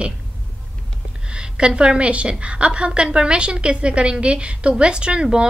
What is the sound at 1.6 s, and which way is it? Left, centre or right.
A woman's voice, right.